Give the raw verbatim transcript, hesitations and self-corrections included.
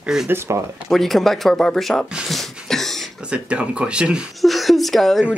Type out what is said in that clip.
Or this spot. Would you come back to our barbershop? That's a dumb question. Skylar, would